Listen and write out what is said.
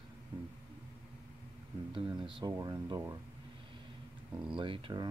Doing this over and over. Later.